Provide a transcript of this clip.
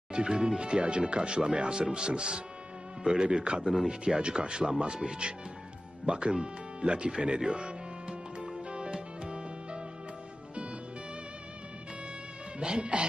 Latife'nin ihtiyacını karşılamaya hazır mısınız? Böyle bir kadının ihtiyacı karşılanmaz mı hiç? Bakın Latife ne diyor? Ben.